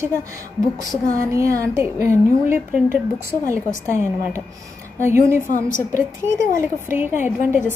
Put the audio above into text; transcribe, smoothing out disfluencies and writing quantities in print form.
Books కానీ, అంటే newly printed books వాళ్ళకి వస్తాయి అన్నమాట. యూనిఫామ్స్ ప్రతిదీ వాళ్ళకి ఫ్రీగా అడ్వాంటేజెస్.